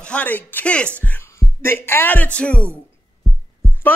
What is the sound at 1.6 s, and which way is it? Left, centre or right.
Music, left.